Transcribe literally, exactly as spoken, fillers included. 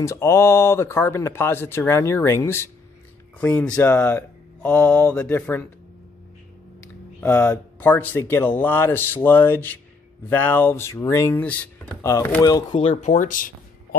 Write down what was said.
All the carbon deposits around your rings, cleans uh, all the different uh, parts that get a lot of sludge, valves, rings, uh, oil cooler ports.